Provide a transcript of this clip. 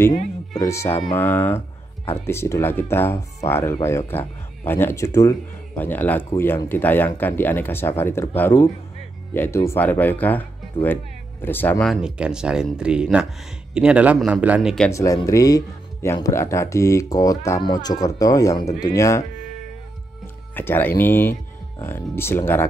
Bersama artis idola kita Farel Prayoga. Banyak judul, banyak lagu yang ditayangkan di Aneka Safari terbaru, yaitu Farel Prayoga duet bersama Niken Salindri. Nah, ini adalah penampilan Niken Salindri yang berada di kota Mojokerto, yang tentunya acara ini diselenggarakan.